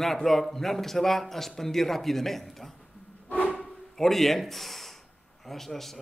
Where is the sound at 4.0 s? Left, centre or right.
Centre.